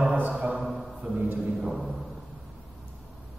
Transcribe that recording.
Has come for me to be gone.